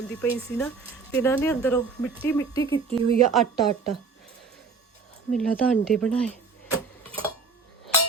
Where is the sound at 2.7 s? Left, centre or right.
Centre.